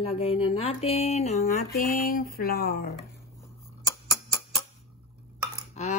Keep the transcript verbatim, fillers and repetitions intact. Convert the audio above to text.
Lagay na natin ang ating flour.